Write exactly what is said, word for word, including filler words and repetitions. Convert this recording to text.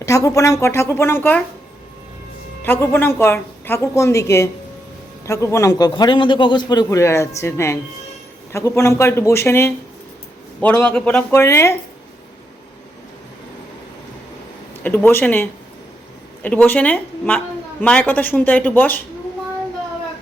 ঠাকুর প্রণাম কর, ঠাকুর প্রণাম কর, ঠাকুর প্রণাম কর। ঠাকুর কোন দিকে? ঠাকুর প্রণাম কর। ঘরের মধ্যে কাগজ পরে ঘুরে বেড়াচ্ছে ম্যাং। ঠাকুর প্রণাম কর, একটু বসে নে। বড় মাকে প্রণাম করে নে, একটু বসে নে, একটু বসে নে। মা মায়ের কথা শুনতে হয়, একটু বস।